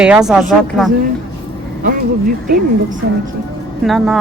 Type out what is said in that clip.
Beyaz Azat'la. Ama bu büyük değil mi 92? Na.